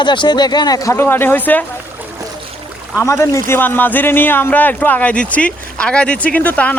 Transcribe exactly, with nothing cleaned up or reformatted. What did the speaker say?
সে দেখেন এক হাঁটু পানি হয়েছে। আমাদের নীতিবান মাঝিরে নিয়ে আমরা একটু আগায় দিচ্ছি, আগায় দিচ্ছি, কিন্তু তা না।